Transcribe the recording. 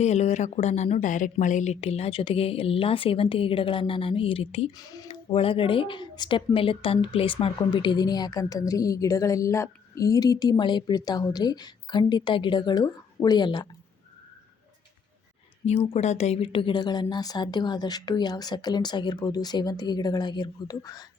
Aloe vera ಕೂಡ ನಾನು direct ಮಳೆಯಲ್ಲಿಟ್ಟಿಲ್ಲ. ಜೊತೆಗೆ ಎಲ್ಲ ಸೇವಂತಿಗೆ ಗಿಡಗಳನ್ನು ನಾನು ಈ ರೀತಿ ಒಳಗಡೆ ಸ್ಟೆಪ್ ಮೇಲೆ ತಂದು ಪ್ಲೇಸ್ ಮಾಡ್ಕೊಂಡ್ಬಿಟ್ಟಿದ್ದೀನಿ. ಯಾಕಂತಂದರೆ ಈ ಗಿಡಗಳೆಲ್ಲ ಈ ರೀತಿ ಮಳೆ ಬೀಳ್ತಾ ಹೋದರೆ ಖಂಡಿತ ಗಿಡಗಳು ಉಳಿಯಲ್ಲ. ನೀವು ಕೂಡ ದಯವಿಟ್ಟು ಗಿಡಗಳನ್ನು ಸಾಧ್ಯವಾದಷ್ಟು ಯಾವ ಸಕ್ಯುಲೆಂಟ್ಸ್ ಆಗಿರ್ಬೋದು, ಸೇವಂತಿಗೆ ಗಿಡಗಳಾಗಿರ್ಬೋದು.